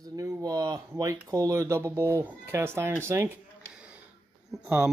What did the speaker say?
The new white Kohler double bowl cast iron sink.